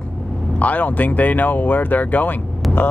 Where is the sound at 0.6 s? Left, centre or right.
Left.